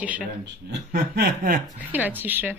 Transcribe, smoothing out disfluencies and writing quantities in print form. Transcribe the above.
Ciszy. Ręcznie. Chwila ciszy.